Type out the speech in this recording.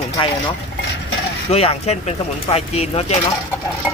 มุนไพรอะเนาะ ตัวอย่างเช่นเป็นสมุนไพรจีนเนาะเจ๊เนาะ